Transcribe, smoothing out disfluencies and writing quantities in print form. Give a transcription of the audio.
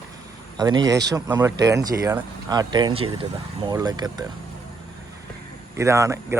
അതിനുശേഷം നമ്മൾ ടേൺ ചെയ്യുകയാണ്. ആ ടേൺ ചെയ്തിട്ട് മുകളിലേക്ക് എത്തുകയാണ്. ഇതാണ്.